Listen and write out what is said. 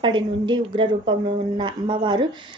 అప్పటి నుండి ఉగ్రరూపంలో ఉన్న అమ్మవారు.